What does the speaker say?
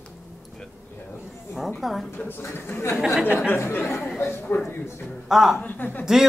Yes. Okay. I support you, sir. Do you